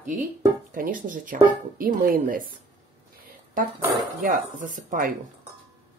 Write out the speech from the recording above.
И, конечно же, чашку. И майонез. Так вот, я засыпаю.